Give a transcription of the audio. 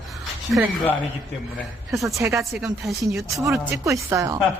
신님도 아니기 때문에. 그래서 제가 지금 대신 유튜브를 찍고 있어요.